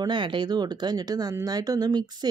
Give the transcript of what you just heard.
Add ചെയ്ത് കൊടുക്കുക. എന്നിട്ട് നന്നായിട്ടൊന്ന് മിക്സ്.